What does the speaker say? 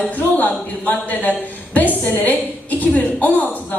Aykırı olan bir maddeden beslenerek 2016'dan